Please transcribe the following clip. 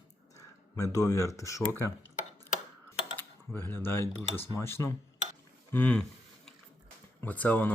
Медові артишоки. Виглядають дуже смачно. Оце воно.